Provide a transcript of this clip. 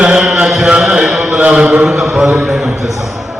రకంగా చేయాలని 550 కోట్లతో project take up చేశాం.